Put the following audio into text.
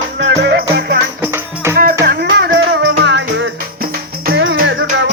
ఉన్నాడు. కన్ను తెరువుమా యేసు నీ ఎదుట.